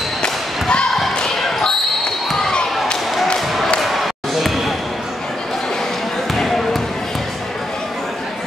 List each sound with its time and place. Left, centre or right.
0.2 s basketball bounce: centre
3.3 s a sound: centre
3.8 s basketball bounce: centre
6.3 s basketball bounce: centre